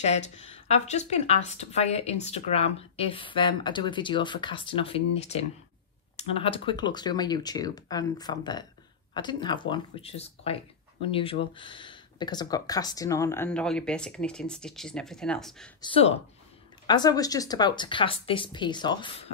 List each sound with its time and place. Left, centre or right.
0.0 s speech: left; by 15.7 s centre
15.8 s speech: left